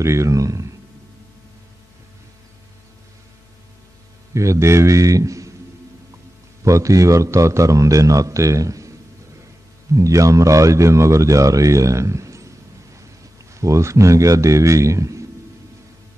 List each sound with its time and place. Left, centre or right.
0.0 s a man's voice: right
4.3 s a man's voice: right
6.6 s a man's voice: right
9.9 s a man's voice: right